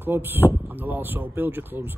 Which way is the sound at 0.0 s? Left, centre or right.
Centre.